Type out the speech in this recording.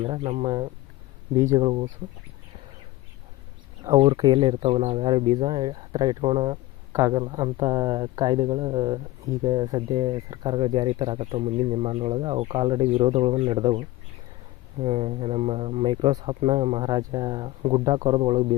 ಅಂದ್ರೆ ನಮ್ಮ ಬೀಜಗಳು ಓಸು ಅವ್ರ ಕೈಯಲ್ಲೇ ಇರ್ತವೆ. ನಾವು ಯಾರು ಬೀಜ ಹತ್ತಿರ ಇಟ್ಕೊಳಕ್ಕಾಗಲ್ಲ ಅಂಥ ಕಾಯ್ದೆಗಳು ಈಗ ಸದ್ಯ ಸರ್ಕಾರಗಳು ಜಾರಿಗೆ ತರಕತ್ತವೆ. ಮುಂದಿನ ದಿನ್ಮಾನ್ದೊಳಗೆ ಅವಕ್ಕೆ ಆಲ್ರೆಡಿ ವಿರೋಧಗಳು ನಡೆದವು. ನಮ್ಮ ಮೈಕ್ರೋಸಾಫ್ಟ್ನ ಮಹಾರಾಜ ಗುಡ್ಡ ಕೊರೆದು ಒಳಗೆ.